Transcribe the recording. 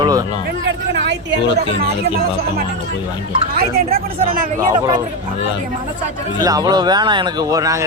தூரத்தையும் நேரத்தையும் பார்க்காம அங்கே போய் வாங்கிட்டு 1500 கூட சொல்ல, நான் வெளியே நல்லா இருக்கும். இல்லை, அவ்வளோ வேணாம் எனக்கு. நாங்கள்.